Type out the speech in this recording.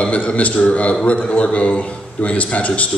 Mr. Reverend Orgo doing his Patrick Stewart.